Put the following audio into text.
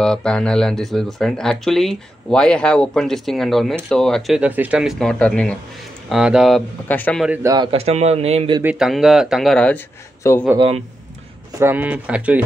panel and this will be front. Actually, why I have opened this thing and all means, so actually the system is not turning on. The customer name will be Tangaraj. So from actually